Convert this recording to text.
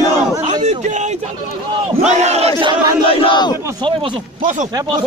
हामी केही जान्दैनौँ, नयाँ रक्षा मान्दैनौँ। सबै बसौँ, बसौँ।